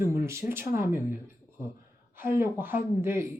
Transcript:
믿음을 실천하며 하려고 하는데.